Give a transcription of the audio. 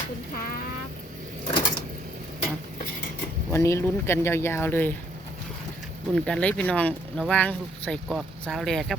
คุณครับ วันนี้ลุ้นกันยาวๆเลย ลุ้นกันเลยพี่น้องระหว่างใส่กรอกสาวแหล่กับ